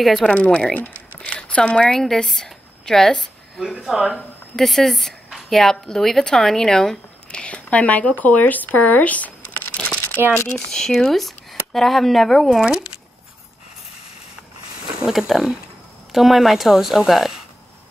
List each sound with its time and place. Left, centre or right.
0.0 s speech: centre
0.3 s speech: left
0.7 s typing: left
2.0 s a woman's voice: centre
3.8 s speech: centre
4.6 s a woman's voice: centre
7.2 s speech: left
9.8 s crumpling: centre
10.3 s speech: left
10.7 s speech: centre
12.6 s speech: centre
15.0 s speech: centre